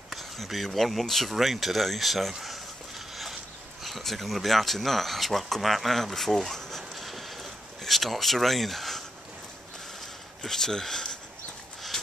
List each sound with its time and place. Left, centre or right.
0.1 s speech: centre
2.3 s a sound: centre
3.8 s speech: centre
10.4 s speech: centre